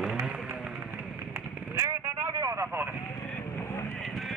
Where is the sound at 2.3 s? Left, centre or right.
Right.